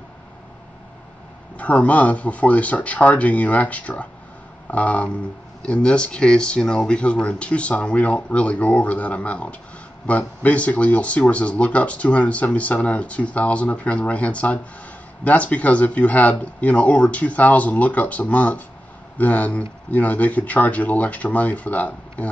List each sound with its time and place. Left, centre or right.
1.6 s speech: centre